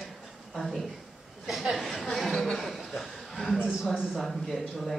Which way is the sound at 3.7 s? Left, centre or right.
Centre.